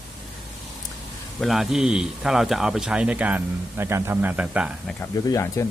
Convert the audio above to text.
เวลาที่ถ้าเราจะเอาไปใช้ในการทำงานต่างๆนะครับ ยกตัวอย่างเช่น